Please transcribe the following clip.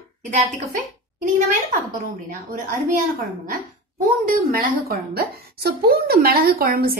இது ஆர்த்தி கஃபே. இன்னைக்கு நம்ம என்ன பார்க்க போறோம் அப்படின்னா ஒரு அருமையான குழம்புங்க, பூண்டு மிளகு குழம்பு. ஸோ பூண்டு மிளகு குழம்பு.